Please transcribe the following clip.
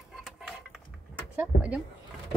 Все, пойдем.